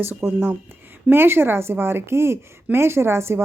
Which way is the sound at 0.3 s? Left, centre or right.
Right.